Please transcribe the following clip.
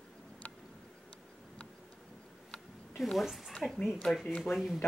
Dude, what is this technique? Like you've done.